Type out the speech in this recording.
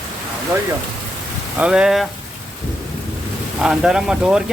હા, જોઈ લો. હવે આ અંધારામાં ઢોર.